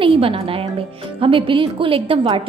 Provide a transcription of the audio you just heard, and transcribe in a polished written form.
नहीं बनाना है हमें बिल्कुल एकदम वाटरी।